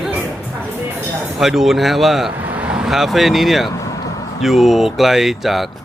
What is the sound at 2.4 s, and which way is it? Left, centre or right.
Vehicle, right.